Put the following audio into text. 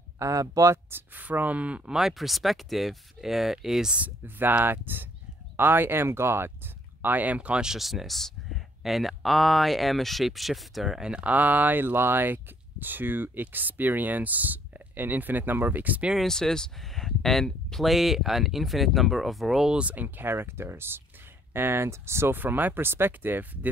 But from my perspective is that I am God, I am consciousness, and I am a shapeshifter, and I like to experience an infinite number of experiences and play an infinite number of roles and characters. And so from my perspective,